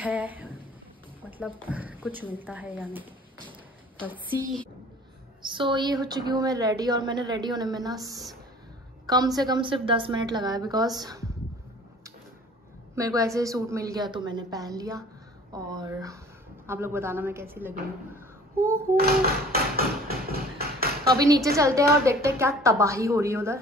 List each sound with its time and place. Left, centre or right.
0.0 s a woman's voice: centre
1.7 s speech: centre
5.4 s a woman's voice: centre
12.9 s a woman's voice: centre
18.9 s a sound: right
21.2 s a woman's voice: centre